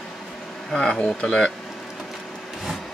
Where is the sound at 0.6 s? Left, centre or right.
Centre.